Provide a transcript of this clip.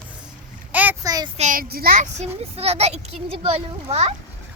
Evet sayın seyirciler, şimdi sırada ikinci bölüm var.